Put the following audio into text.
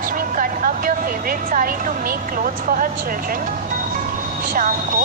Lakshmi cut up your favorite sari to make clothes for her children? शाम को।